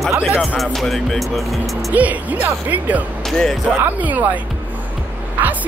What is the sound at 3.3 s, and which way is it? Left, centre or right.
Speech, centre.